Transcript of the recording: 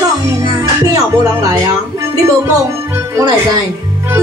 讲的啦。边也无人来啊，你无讲，我哪会知？